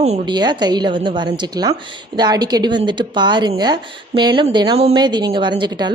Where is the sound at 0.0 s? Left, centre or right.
Right.